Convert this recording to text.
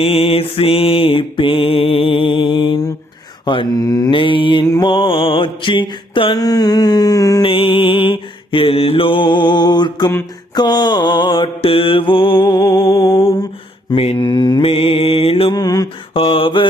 நேசிப்பேன். அன்னையின் மாட்சி தன்னை எல்லோர்க்கும் காட்டுவோம். மென்மேலும் அவர்.